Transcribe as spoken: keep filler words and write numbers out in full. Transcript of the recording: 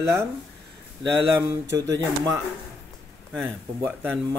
Dalam contohnya mak, eh, pembuatan.